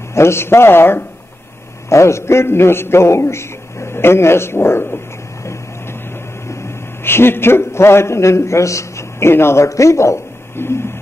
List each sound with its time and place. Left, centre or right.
0.1 s a man's voice: left
1.9 s a man's voice: left
7.1 s a man's voice: left
9.3 s a man's voice: left
10.5 s a sound: left